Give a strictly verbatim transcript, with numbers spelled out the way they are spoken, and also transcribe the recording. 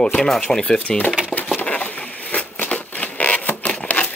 It came out in twenty fifteen.